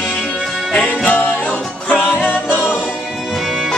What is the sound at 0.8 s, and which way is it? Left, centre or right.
Music, left.